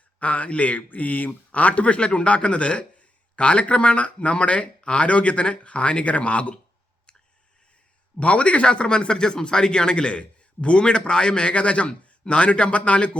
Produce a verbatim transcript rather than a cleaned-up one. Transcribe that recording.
ഇല്ലേ, ഈ ആർട്ടിഫിഷ്യലായിട്ട് ഉണ്ടാക്കുന്നത് കാലക്രമേണ നമ്മുടെ ആരോഗ്യത്തിന് ഹാനികരമാകും. ഭൗതിക ശാസ്ത്രം അനുസരിച്ച് സംസാരിക്കുകയാണെങ്കിൽ ഭൂമിയുടെ പ്രായം ഏകദേശം നാനൂറ്റമ്പത്തിനാല്.